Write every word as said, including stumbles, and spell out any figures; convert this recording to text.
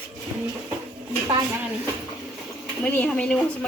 อันนี้มีปลาอย่างอันนี้ มื้อนี้ค่ะเมนูสิมา